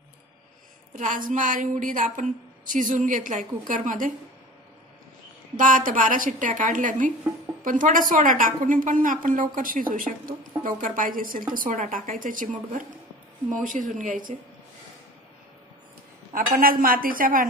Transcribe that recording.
राजमा आणि उडीद आपण शिजून घेतलाय कुकरमध्ये. 10 ते 12 शिट्ट्या काढल्या मी, पण थोडा सोडा टाकून पण आपण लवकर शिजवू शकतो. लवकर पाहिजे असेल तर सोडा टाकायचा चिमूटभर, मऊ शिजून घ्यायचे. आपण आज मातीच्या भांड्यात.